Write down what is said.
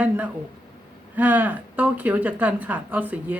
น่นหน้าอก 5. โตเขียวจากการขาดออกซิเจน